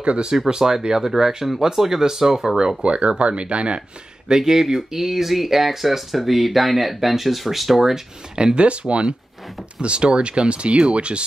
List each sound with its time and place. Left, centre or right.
0.0 s speech: right
0.5 s speech: centre
2.8 s speech: right
4.3 s speech: centre
8.4 s speech: right